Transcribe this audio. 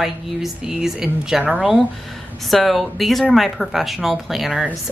I use these in general. So these are my professional planners.